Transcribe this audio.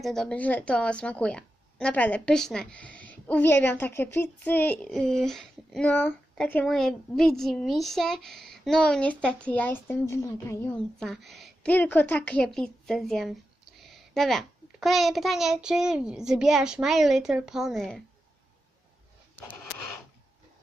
Dobrze to smakuje. Naprawdę pyszne. Uwielbiam takie pizzy. No, takie moje widzimisię. No, niestety, ja jestem wymagająca. Tylko takie pizze zjem. Dobra, kolejne pytanie. Czy zbierasz My Little Pony?